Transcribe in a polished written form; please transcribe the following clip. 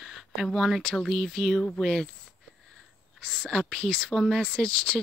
I wanted to leave you with a peaceful message today.